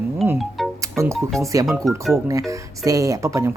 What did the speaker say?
เบิ่งเสียงเพิ่นขูดโคกแหน่ แซ่บ เพราะปานหยัง